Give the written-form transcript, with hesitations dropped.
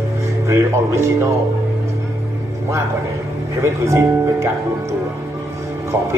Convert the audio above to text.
หรือ original มากกว่าเดิม Heaven Cuisine เป็นการรวมตัว ของ